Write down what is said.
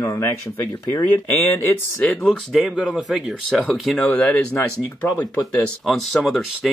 On an action figure, period. And it looks damn good on the figure, so, you know, that is nice. And you could probably put this on some other stand.